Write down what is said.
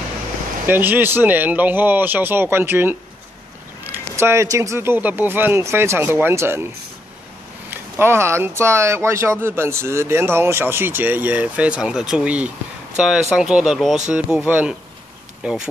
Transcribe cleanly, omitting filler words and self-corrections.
连续4年荣获销售冠军，在精致度的部分非常的完整，包含在外销日本时，连同小细节也非常的注意，在上座的螺丝部分有附。